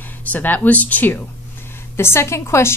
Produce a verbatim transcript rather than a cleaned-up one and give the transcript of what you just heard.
So that was two. The second question.